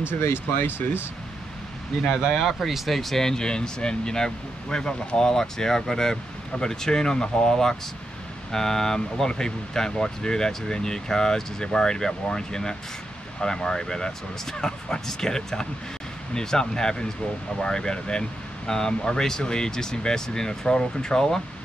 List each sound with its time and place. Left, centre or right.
0.2 s speech: left
2.0 s speech: centre